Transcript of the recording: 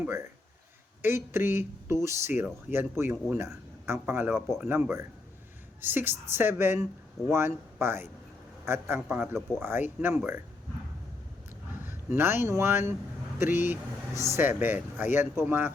Number 8320. Yan po yung una. Ang pangalawa po, number 6715. At ang pangatlo po ay number 9137. Ayan po, mga